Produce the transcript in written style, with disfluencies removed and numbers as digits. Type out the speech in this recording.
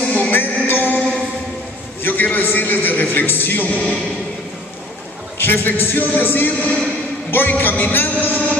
Un momento, yo quiero decirles de reflexión. Reflexión, decir, voy caminando.